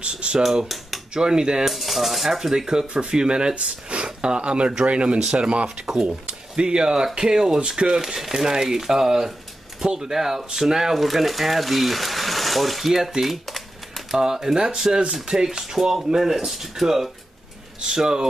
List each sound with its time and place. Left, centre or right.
0.0 s cutlery: right
0.4 s cutlery: centre
1.1 s speech: centre
1.6 s speech: centre
14.1 s speech: centre
17.8 s speech: centre